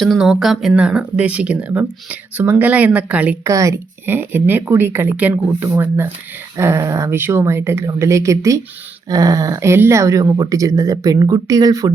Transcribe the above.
ഒന്ന് നോക്കാം എന്നാണ് ഉദ്ദേശിക്കുന്നത്. അപ്പം സുമംഗല എന്ന കളിക്കാരി എന്നെ കൂടി കളിക്കാൻ കൂട്ടുമോ എന്ന ആവശ്യവുമായിട്ട് ഗ്രൗണ്ടിലേക്കെത്തി. എല്ലാവരും അങ്ങ് പൊട്ടിച്ചിരുന്നത്. പെൺകുട്ടികൾ.